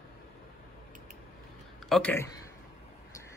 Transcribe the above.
Okay.